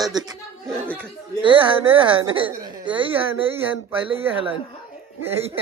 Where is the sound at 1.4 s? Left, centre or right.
Centre.